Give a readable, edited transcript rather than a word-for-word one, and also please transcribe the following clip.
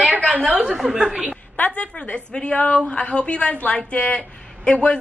Back on those with the movie. That's it for this video. I hope you guys liked it. It was